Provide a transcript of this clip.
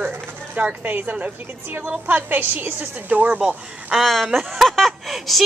Dark face. I don't know if you can see her little pug face. She is just adorable. She